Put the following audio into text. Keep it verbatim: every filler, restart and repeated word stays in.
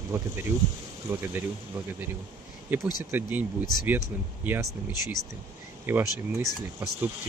Благодарю, благодарю, благодарю. И пусть этот день будет светлым, ясным и чистым, и ваши мысли, поступки.